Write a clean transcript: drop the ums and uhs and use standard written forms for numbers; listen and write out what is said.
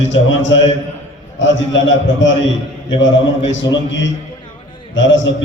ચૌહાણ સાહેબ, આ જિલ્લાના પ્રભારી એવા રમણભાઈ સોલંકી, ધારાસભ્ય.